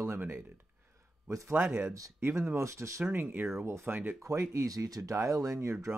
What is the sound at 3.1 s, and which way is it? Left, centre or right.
Speech, right.